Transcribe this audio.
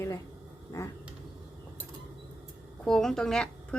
เลยนะ โค้งตรงเนี้ยเพื่อ